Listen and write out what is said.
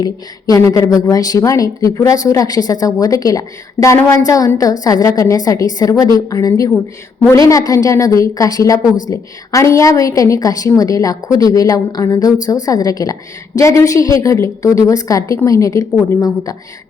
यानंतर भगवान शिवाने त्रिपुरासूर राक्षसाचा वध केला. दानवांचा अंत साजरा करण्यासाठी सर्व देव आनंदी होऊन भोलेनाथांच्या नगरी काशीला पोहोचले आणि यावेळी त्यांनी काशीमध्ये लाखो दिवे लावून आनंदोत्सव साजरा केला. ज्या दिवशी हे घडले तो दिवस कार्तिक महिन्यातील पौर्णिमा होता.